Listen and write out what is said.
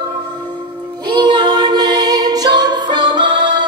In your name, John from.